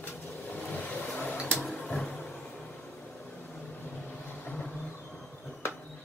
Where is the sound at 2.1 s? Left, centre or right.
Left.